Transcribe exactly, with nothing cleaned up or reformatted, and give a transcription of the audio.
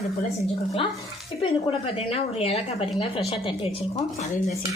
இது போல் செஞ்சு கொடுக்கலாம். இப்போ இது கூட பார்த்திங்கன்னா ஒரு ஏலக்காய் பார்த்திங்கன்னா ஃப்ரெஷ்ஷாக தட்டி வச்சுருக்கோம். அது இதில்.